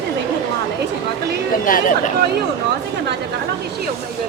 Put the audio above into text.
စိတ်ဖြစ်သွားတယ်အဲ့ချိန်ကကလေးကလေးဆိုတော်တော်ကြီးကိုနော်စိတ်ခံစားချက်ကအဲ့လောက်ထိရှိအောင်ပဲ။